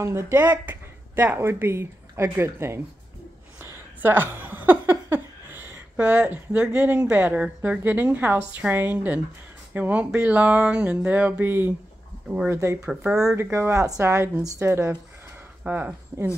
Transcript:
On the deck, that would be a good thing. So, but they're getting better. They're getting house trained, and it won't be long, and they'll be where they prefer to go outside instead of in.